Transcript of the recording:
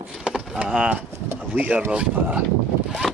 A litre of